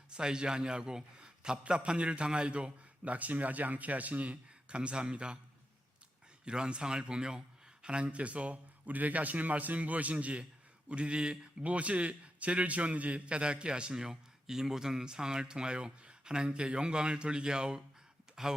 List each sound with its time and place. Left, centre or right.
0.1 s a man's voice: centre
6.4 s a man's voice: centre